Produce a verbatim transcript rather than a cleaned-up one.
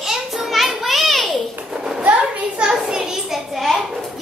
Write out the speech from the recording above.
Into my way! Don't be so silly, Tete.